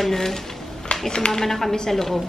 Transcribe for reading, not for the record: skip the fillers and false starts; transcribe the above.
Na. Eh, sumama na kami sa loob.